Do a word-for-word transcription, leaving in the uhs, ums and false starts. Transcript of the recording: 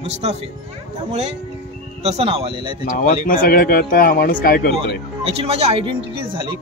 मुस्ताफिर, त्यामुळे तसं नाव आलेलं आहे त्याच्या पलीकडे. नावातनं सगळं कळतंय हा माणूस काय करतोय. ॲक्च्युली माझी आयडेंटिटी झाली.